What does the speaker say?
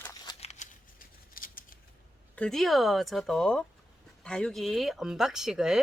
드디어 저도 다육이 언박싱을.